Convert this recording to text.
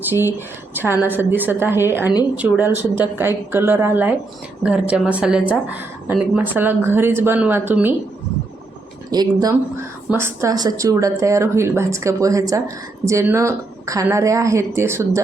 छान असं दिसत आहे आणि चिवड्यालासुद्धा काय कलर आला आहे घरच्या मसाल्याचा. आणि मसाला घरीच बनवा तुम्ही, एकदम मस्त असा चिवडा तयार होईल भाजक्या पोह्याचा. जे न खाणारे आहेत ते सुद्धा.